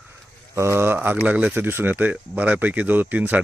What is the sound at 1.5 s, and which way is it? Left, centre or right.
Speech, right.